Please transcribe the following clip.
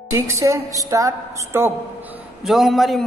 ठीक से start stop. जो हमारी।